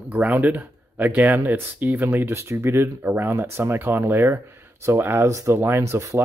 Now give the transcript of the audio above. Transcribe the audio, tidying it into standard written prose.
Grounded. Again, it's evenly distributed around that semicon layer. So as the lines of flux